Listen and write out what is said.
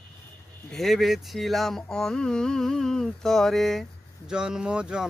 ভেবেছিলাম অন্তরে জন্ম।